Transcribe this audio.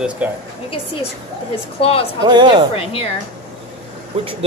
This guy. You can see his claws, how they're different here. Which